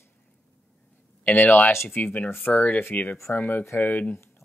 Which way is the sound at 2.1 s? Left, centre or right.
Left.